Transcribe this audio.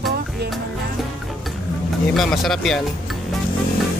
Po, yema lang. Yema, masarap yan.